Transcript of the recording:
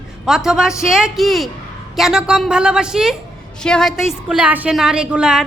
অথবা সে কি কেন কম ভালোবাসি, সে হয়তো স্কুলে আসে না রেগুলার।